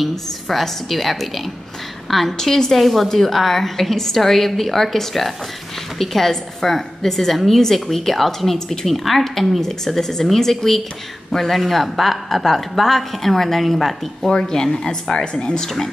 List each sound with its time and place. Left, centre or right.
0.1 s a woman's voice: centre
14.4 s speech: centre